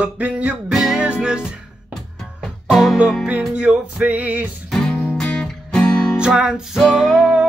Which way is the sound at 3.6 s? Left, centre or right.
Centre.